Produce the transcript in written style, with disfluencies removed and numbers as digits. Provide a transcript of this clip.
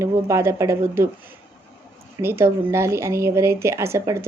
నువ్వు బాధపడవద్దు. నీతో ఉండాలి అని ఎవరైతే ఆశపడుతున్నారో.